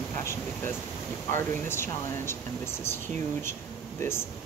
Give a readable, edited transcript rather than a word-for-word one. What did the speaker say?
Passion, because you are doing this challenge and this is huge. This